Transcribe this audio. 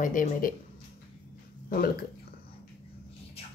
இதேமாரி நம்மளுக்கு.